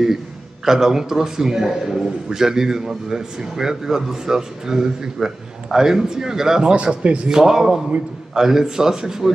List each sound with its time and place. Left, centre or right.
0.7 s a man's voice: centre
6.7 s speech: right
7.2 s a man's voice: centre